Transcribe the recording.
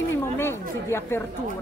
Momenti di apertura.